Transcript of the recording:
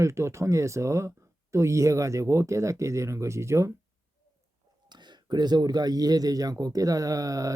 또 통해서 또 이해가 되고 깨닫게 되는 것이죠. 그래서 우리가 이해되지 않고 깨닫.